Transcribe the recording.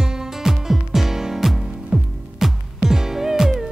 (no speech)